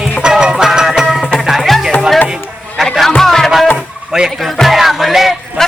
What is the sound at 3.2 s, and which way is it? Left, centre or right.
Music, centre.